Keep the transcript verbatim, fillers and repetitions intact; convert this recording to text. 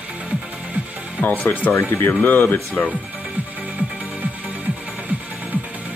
Also, it's starting to be a little bit slow.